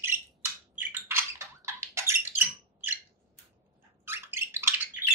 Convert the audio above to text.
(no speech)